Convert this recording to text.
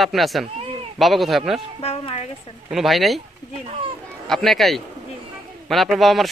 আপনি আছেন? বাবা কোথায় আপনার? বাবা মারা গেছেন। কোনো ভাই নাই? জি না। আপনি একাই? জি। মানে আপনার বাবা মার।